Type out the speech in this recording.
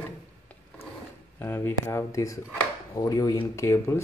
We have this audio in cables.